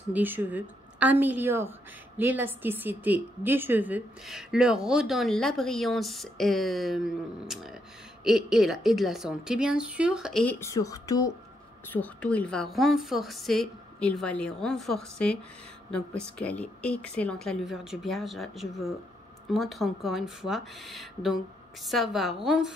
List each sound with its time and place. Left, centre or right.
0.1 s a woman's voice: centre